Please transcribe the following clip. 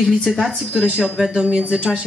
Licytacji, które się odbędą w międzyczasie.